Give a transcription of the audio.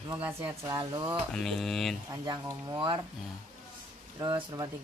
Semoga sehat selalu. Amin. Panjang umur. Terus berbakti.